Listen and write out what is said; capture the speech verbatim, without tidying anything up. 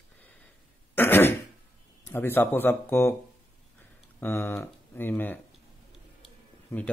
अभी सपोज आपको ये मैं मीटर।